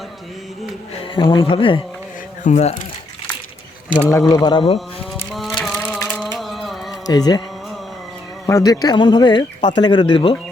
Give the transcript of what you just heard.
এমনভাবে আমরা জানলাগুলো বাড়াবো। এই যে আমরা দু একটা এমনভাবে পাতলা করে দিব।